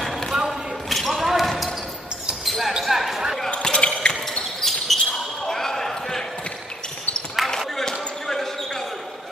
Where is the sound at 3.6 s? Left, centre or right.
Left.